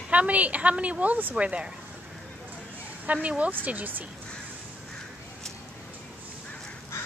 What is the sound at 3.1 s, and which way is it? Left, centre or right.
Speech, right.